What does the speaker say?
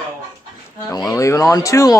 Don't want to leave it on too long.